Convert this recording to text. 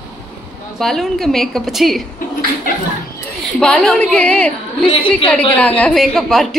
பலூனுக்கு makeup, C பலூனுக்கு lipstick அடிக்கிறாங்க makeup artist.